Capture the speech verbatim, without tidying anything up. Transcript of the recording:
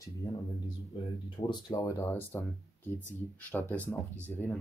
Aktivieren und wenn die, äh, die Todesklaue da ist, dann geht sie stattdessen auf die Sirene.